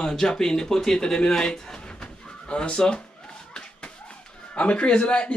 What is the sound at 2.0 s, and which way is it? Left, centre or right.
Chicken, left.